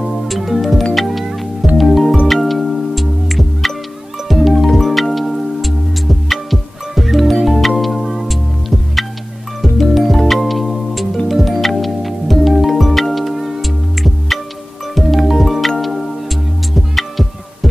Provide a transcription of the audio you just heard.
(no speech)